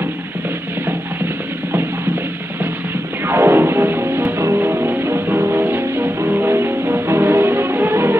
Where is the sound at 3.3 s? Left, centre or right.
Right.